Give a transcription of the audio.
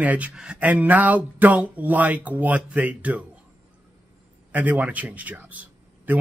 Edge and now don't like what they do. And they want to change jobs. They